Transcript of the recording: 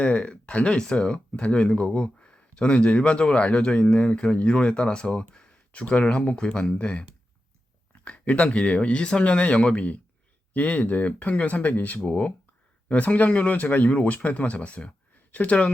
달려 있어요. 달려 있는 거고 저는 이제 일반적으로 알려져 있는 그런 이론에 따라서 주가를 한번 구해봤는데 일단 그래요. 23년에 영업이익이 이제 평균 325억. 성장률은 제가 임의로 50%만 잡았어요. 실제로는.